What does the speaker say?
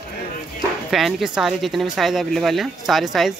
Fan के सारे जितने भी साइज़ अवेलेबल हैं, सारे साइज़।